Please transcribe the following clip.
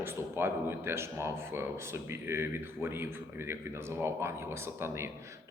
Апостол Павел, він теж мав в собі, він хворів, він, як він називав, ангела сатани.